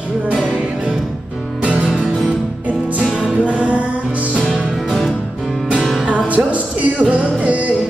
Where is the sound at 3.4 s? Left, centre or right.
Right.